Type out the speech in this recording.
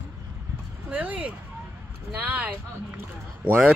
Lily. No. One at a